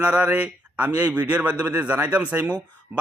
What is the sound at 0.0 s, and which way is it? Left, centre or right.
A man's voice, centre.